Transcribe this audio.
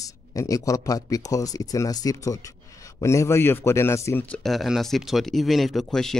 An equal part, because it's an asymptote. Whenever you have got an asymptote, even if the question